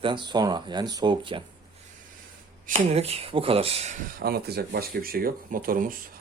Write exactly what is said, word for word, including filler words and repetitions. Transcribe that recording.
Sonra, yani soğukken. Şimdilik bu kadar. Anlatacak başka bir şey yok. Motorumuz.